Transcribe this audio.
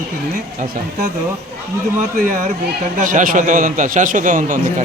ಹಾಂ ಸರ್. ಅಂಥದ್ದು ಇದು ಮಾತ್ರ ಯಾರು ತೆಗ್ದಾಕ ಶಾಶ್ವತವಾದಂಥ ಒಂದು.